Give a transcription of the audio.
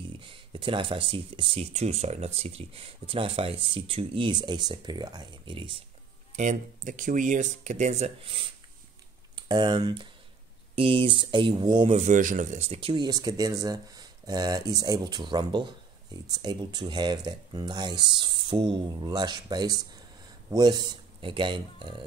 The TinHiFi C2, sorry, not C3. The TinHiFi C2 is a superior IEM. It is. And the QEars Cadenza is a warmer version of this. The QEars Cadenza is able to rumble. It's able to have that nice, full, lush bass with, again,